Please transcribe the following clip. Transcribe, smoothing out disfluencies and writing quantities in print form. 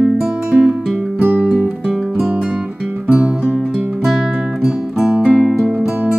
(no speech)